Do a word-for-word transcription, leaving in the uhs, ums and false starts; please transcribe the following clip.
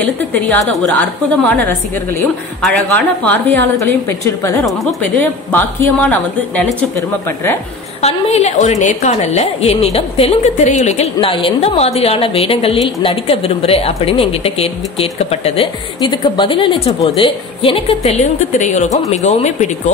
செலுத்த தெரியாத ஒரு அற்புதமான ரசிகர்களையும் அழகான பார்வையாளர்களையும் பெற்றிருப்பதை ரொம்ப பெரிய பாக்கியமா நான் வந்து நினைச்சு பெருமைப்படுறேன். அண்மையில ஒரு நேர்காணல்ல என்னிடம் தெலுங்கு திரையுலகில் நான் எந்த மாதிரியான வேடங்களில் நடிக்க விரும்புறேன் அப்படின்னு என்கிட்ட கேள்வி கேட்கப்பட்டது. இதுக்கு பதிலளிச்ச போது எனக்கு தெலுங்கு திரையுலகம் மிகவுமே பிடிக்கும்.